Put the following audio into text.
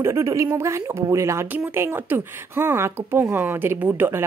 Duduk-duduk limo beranok pun buleh lagi mu tengok tu. Ha, aku pun ha jadi budok doh lah.